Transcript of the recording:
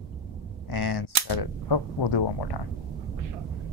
And set it. Oh, we'll do it one more time.